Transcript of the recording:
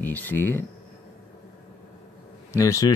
You see it? No, seriously.